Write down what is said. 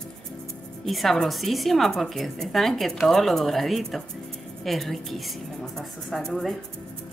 Y sabrosísima, porque ustedes saben que todo lo doradito es riquísimo. Vamos a su salud.